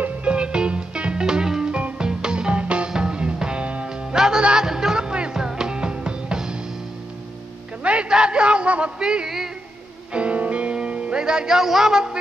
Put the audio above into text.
Nothing I can do to please her can make that young woman feel, make that young woman feel.